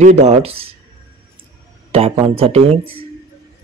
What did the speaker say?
Three dots, tap on settings.